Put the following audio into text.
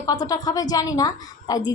কতটা খাবে জানি না, তাই।